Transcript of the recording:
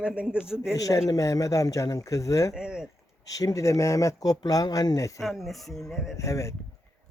Mehmet'in kızı derler. Eşenli Mehmet amcanın kızı. Evet. Şimdi de Mehmet Koplak'ın annesi. Annesiyim, evet. Evet.